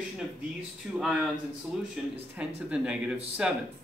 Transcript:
Of these two ions in solution is 10 to the negative 7th.